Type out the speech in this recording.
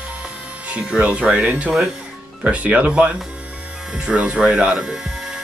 She drills right into it. Press the other button, it drills right out of it.